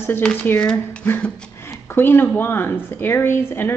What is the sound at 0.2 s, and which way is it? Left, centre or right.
Speech, centre.